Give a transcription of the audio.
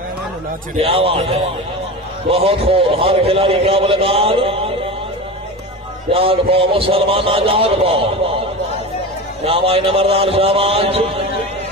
क्या बात है, बहुत खूब, हर खिलाड़ी काबिल दाद। जाग पाओ मुसलमाना, जाग पाओ। शाबाश नंबरदार, शाबाश।